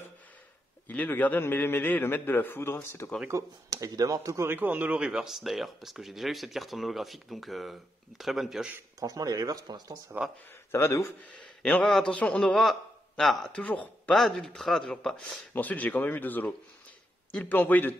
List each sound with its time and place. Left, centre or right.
0.8 s a man's voice: left
3.3 s speech: right
4.5 s speech: right; by 8.6 s centre
9.0 s speech: right
10.7 s a man's voice: left
11.2 s speech: centre
13.2 s speech: centre
13.5 s speech: centre
14.1 s a man's voice: centre; by 17.9 s left